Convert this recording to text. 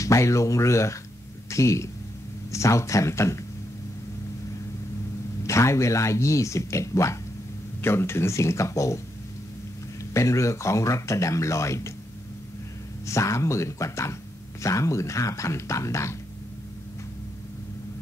ไปลงเรือ ที่ เซาท์แฮมป์ตัน ใช้เวลา 21 วัน จนถึงสิงคโปร์ เป็นเรือของรอตเทอร์ดัมลอยด์ 30,000 กว่าตัน 35,000 ตันได้